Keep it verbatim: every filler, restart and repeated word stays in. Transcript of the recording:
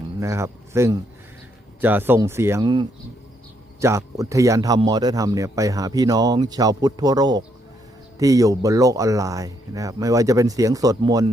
นะครับ ซึ่ง จะส่งเสียง จากอุทยานธรรมมอเตอร์ธรรมเนี่ยไปหาพี่น้องชาวพุทธทั่วโลก ที่อยู่บนโลกออนไลน์นะครับ ไม่ว่าจะเป็นเสียงสวดมนต์